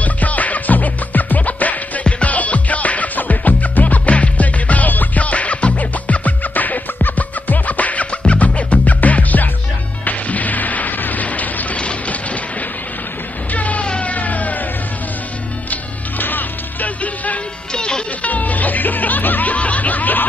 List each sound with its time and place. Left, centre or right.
0.0 s music: left
13.5 s music: left
13.8 s a sound: left
15.7 s music: left
17.7 s music: centre
18.2 s music: left